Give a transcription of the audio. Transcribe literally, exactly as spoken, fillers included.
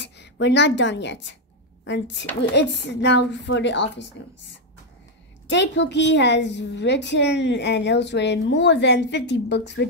We're not done yet. Until it's now for the office notes. Dav Pilkey has written and illustrated more than fifty books for